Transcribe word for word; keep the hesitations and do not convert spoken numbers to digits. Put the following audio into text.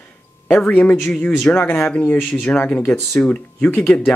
Every image you use, you're not gonna have any issues, you're not gonna get sued. You could get down.